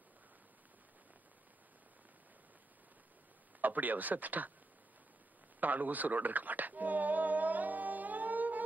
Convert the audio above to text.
அப்படி அவ செத்துட்டா நானும் உசுரோடு இருக்க மாட்டேன்.